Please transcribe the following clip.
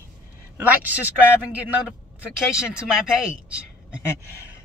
Like, subscribe, and get notification to my page.